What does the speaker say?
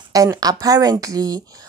And apparently,